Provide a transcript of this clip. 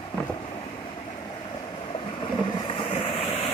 (no speech)